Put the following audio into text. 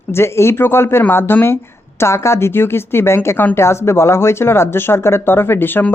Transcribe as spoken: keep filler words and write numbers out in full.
যে এই প্রকল্পের মাধ্যমে টাকা দ্বিতীয় কিস্তি ব্যাংক অ্যাকাউন্টে আসবে বলা হয়েছিল রাজ্য সরকারের তরফে ডিসেম্বর।